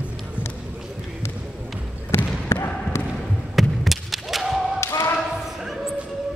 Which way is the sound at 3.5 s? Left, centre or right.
Centre.